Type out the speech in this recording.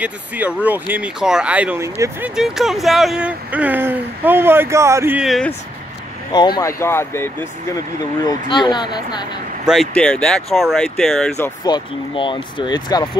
Get to see a real Hemi car idling. If your dude comes out here, oh my God, he is. Oh my God, babe, this is gonna be the real deal. Oh no, that's not him. Right there, that car right there is a fucking monster. It's got a full